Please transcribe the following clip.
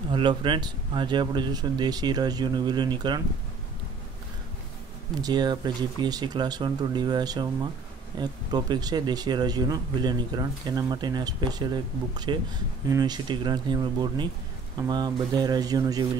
Hello friends, આજે આપણે જોઈશું દેશી રાજ્યોનું વિલીનીકરણ, જે આપણે GPSC class 1 2 ડીવાયએસઓમાં એક ટોપિક છે દેશી રાજ્યોનું વિલીનીકરણ. તેના માટેની સ્પેશિયલ એક બુક છે યુનિવર્સિટી ગ્રાન્ટ નિર્માણ બોર્ડની. આમાં બધા રાજ્યોનું જે